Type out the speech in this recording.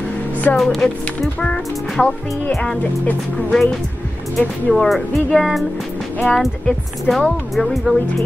So it's super healthy and it's great if you're vegan, and it's still really, really tasty.